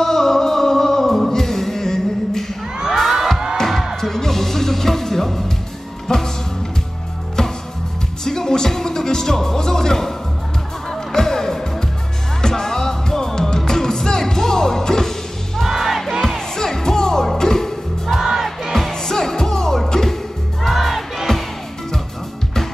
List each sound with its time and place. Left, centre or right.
0.0 s music: centre
3.0 s music: centre
3.9 s music: centre
7.4 s music: left
15.6 s music: centre
16.5 s music: centre
18.2 s music: centre
18.9 s music: centre
20.6 s crowd: centre
21.3 s music: centre